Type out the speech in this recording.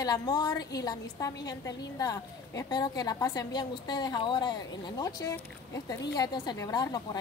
El amor y la amistad, mi gente linda. Espero que la pasen bien ustedes ahora en la noche. Este día es de celebrarlo por